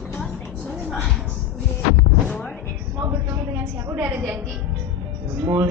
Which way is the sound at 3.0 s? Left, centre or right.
Right.